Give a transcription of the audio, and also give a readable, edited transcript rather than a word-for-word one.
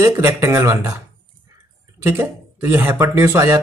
एक रेक्टेंगल बन रहा, ठीक है। तो ये हाइपोटेन्यूज आ जाता।